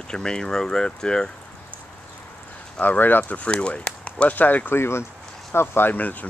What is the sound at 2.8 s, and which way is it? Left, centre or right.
Speech, left.